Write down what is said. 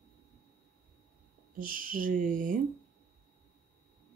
Ж.